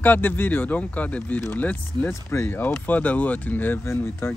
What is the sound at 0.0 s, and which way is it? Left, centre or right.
Speech, centre.